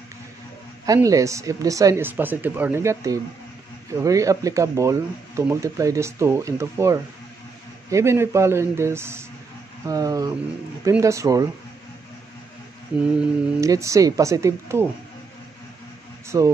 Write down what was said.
Unless if the sign is positive or negative, very applicable to multiply this 2 into 4. Even we follow in this PEMDAS rule, let's say positive 2. So